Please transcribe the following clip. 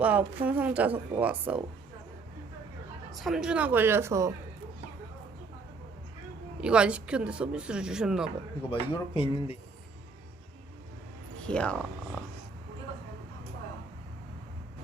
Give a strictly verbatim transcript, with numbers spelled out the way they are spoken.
와, 풍성자석 뽑았어. 삼 주나 걸려서 이거 안 시켰는데 서비스로 주셨나봐. 이거 막 이렇게 있는데. 이야.